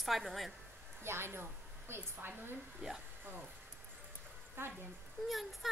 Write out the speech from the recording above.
5 million. Yeah, I know. Wait, it's 5 million? Yeah. Oh. God damn it.